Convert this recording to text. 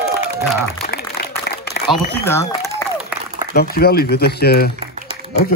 Ja. Albertina, dankjewel lieve dat je ook.